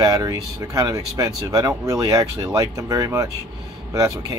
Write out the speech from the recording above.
Batteries. They're kind of expensive. I don't really actually like them very much, but that's what came.